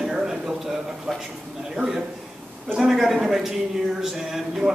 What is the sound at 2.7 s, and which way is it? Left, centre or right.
Speech, centre.